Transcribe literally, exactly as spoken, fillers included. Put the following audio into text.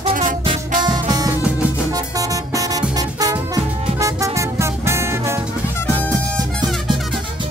(no speech)